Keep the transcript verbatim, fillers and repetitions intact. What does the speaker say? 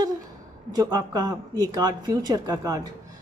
जो आपका ये कार्ड, फ्यूचर का कार्ड।